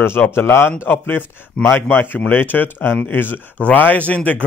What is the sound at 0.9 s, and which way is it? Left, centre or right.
Speech, left.